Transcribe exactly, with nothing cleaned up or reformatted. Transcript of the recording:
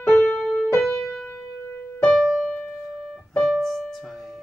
Eins, zwei.